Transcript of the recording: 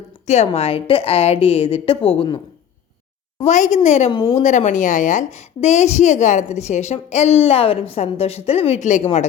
കൃത്യമായിട്ട് ആഡ് ചെയ്തിട്ട് പോകുന്നു. വൈകുന്നേരം 3:30 മണിയായാൽ ദേശീയ ഗാനത്തിന് ശേഷം എല്ലാവരും സന്തോഷത്തിൽ വീട്ടിലേക്ക് മടങ്ങും.